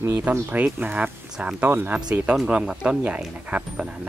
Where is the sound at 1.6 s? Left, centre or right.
Right.